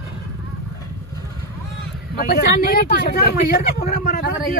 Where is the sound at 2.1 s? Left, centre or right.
Left.